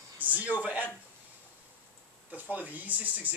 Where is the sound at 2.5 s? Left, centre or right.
Right.